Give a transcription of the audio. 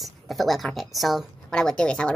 the footwell carpet. So what I would do is I would